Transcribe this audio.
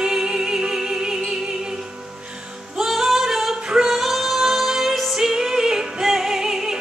What a price he paid.